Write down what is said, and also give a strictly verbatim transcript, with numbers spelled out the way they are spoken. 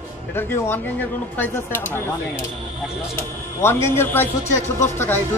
এটার কি ওয়ান গ্যাংয়ের কোনো প্রাইস আছে আপনার কাছে? ওয়ান গ্যাংয়ের প্রাইস হচ্ছে একশো দশ টাকা।